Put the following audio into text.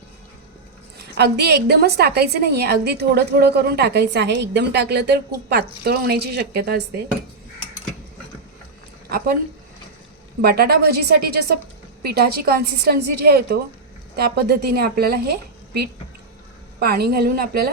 अगदी एकदमच टाकायचं नाही आहे, अगदी थोडं थोडं करून टाकायचं आहे. एकदम टाकलं तर खूप पातळ होण्याची शक्यता असते. आपण बटाटा भजीसाठी जसं पिठाची कन्सिस्टन्सी ठेवतो त्या पद्धतीने आपल्याला हे पीठ पाणी घालून आपल्याला.